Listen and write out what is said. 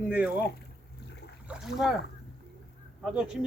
네요. 정말 나도 10년.